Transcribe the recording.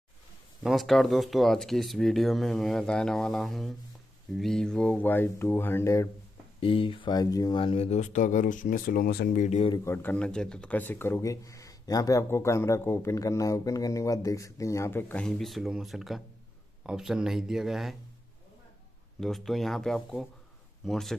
नमस्कार दोस्तों, आज की इस वीडियो में मैं बताने वाला हूँ Vivo Y200e 5G mobile में। दोस्तों अगर उसमें slow motion video record करना चाहते हो तो कैसे करोगे। यहाँ पे आपको कैमरा को ओपन करना है। ओपन करने के बाद देख सकते हैं यहाँ पे कहीं भी स्लो मोशन का ऑप्शन नहीं दिया गया है। दोस्तों यहाँ पे आपको मोड।